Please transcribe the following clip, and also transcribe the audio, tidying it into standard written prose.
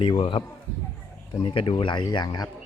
รีเวิร์ครับ ตัวนี้ก็ดูหลายอย่างนะครับ